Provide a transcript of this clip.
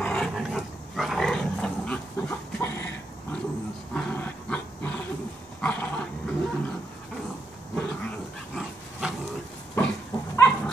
(no speech)